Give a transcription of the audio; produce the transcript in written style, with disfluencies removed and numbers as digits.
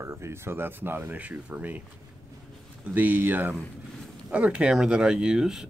So that's not an issue for me. The other camera that I use